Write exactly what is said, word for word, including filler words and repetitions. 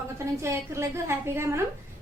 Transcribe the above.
దొంగతనం చేయక్కర్లేదు. హ్యాపీగా మనం.